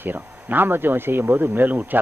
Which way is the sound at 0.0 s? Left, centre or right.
Right.